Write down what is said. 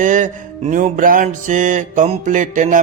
New brand છે, complete.